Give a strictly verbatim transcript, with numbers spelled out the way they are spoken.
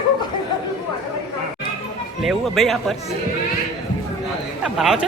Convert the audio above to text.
લેવું હે ભાઈ આ પર્સ? આ ભાવ છે.